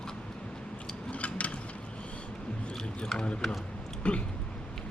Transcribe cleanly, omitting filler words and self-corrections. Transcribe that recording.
เดี๋ยวของอะไรพี่น้อง